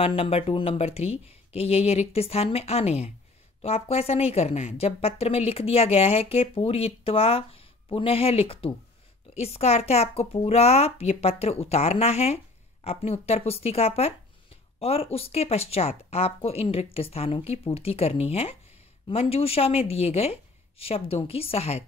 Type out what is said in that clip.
Number 2, number 3 के ये रिक्त स्थान में आने हैं। तो आपको ऐसा नहीं करना है। जब पत्र में लिख दिया गया है कि पूरयित्वा पुनः लिखतु, तो इसका अर्थ है आपको पूरा ये पत्र उतारना है अपनी उत्तर पुस्तिका पर और उसके पश्चात आपको इन रिक्त स्थानों की पूर्ति करनी है मंजूषा में दिए गए शब्दों की सहायता।